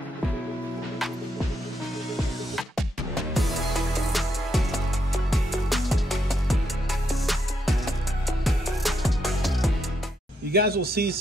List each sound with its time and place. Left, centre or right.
3.3 s music: centre
10.5 s speech: right